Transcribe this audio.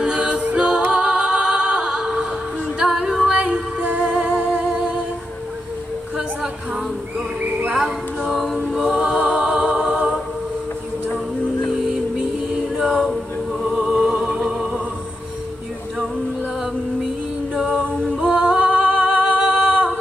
The floor, and I wait there, 'cause I can't go out no more. You don't need me no more. You don't love me no more.